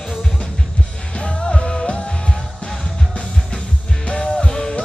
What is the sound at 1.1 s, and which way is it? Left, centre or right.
Music, left.